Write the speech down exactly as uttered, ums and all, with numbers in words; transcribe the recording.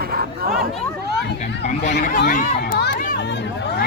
เป็นการปั๊มบอลนะครับไม่ฟาวล์โอ้